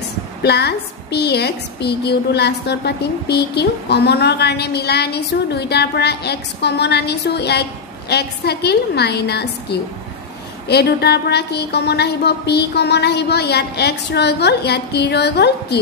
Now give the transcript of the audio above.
Plus P x, P কিউটো লাষ্টত পাতিম। P Q কমনৰ কাৰণে মিলাই আনিছোঁ, দুইটাৰ পৰা এক্স কমন আনিছোঁ, ইয়াত এক্স থাকিল, মাইনাছ কিউ। এই দুটাৰ পৰা কি কমন আহিব? পি কমন আহিব। ইয়াত এক্স ৰৈ গ'ল, ইয়াত কি ৰৈ গ'ল? কিউ।